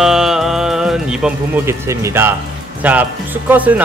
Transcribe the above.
2번 부모 개체입니다. 자, 수컷은